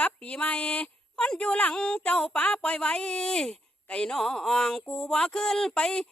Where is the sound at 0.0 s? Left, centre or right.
Left.